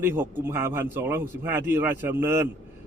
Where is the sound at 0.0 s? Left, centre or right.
Centre.